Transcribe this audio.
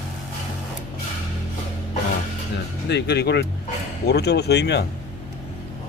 네. 근데 이거를 오른쪽으로 조이면.